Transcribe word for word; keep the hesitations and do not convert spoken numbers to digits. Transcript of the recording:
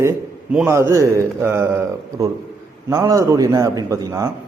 மூணாவது ரூல். நாலாவது ரூல் என்ன அப்படின்னு பார்த்தீங்கன்னா.